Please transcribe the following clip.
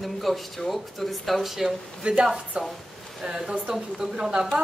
Gościu, który stał się wydawcą, dostąpił do grona.